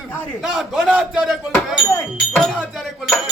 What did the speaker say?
நான் துரோணாச்சாரிய கொள்வேன், துரோணாச்சாரிய கொள்வேன்.